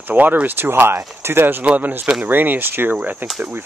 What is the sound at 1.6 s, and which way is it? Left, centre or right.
Speech, right.